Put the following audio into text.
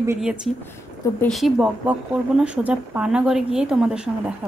বেরিয়েছি। তো বেশি বক বক করবো না, সোজা পানাগড়ে গিয়েই তোমাদের সঙ্গে দেখা।